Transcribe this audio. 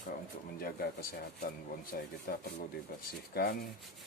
Untuk menjaga kesehatan bonsai kita perlu dibersihkan.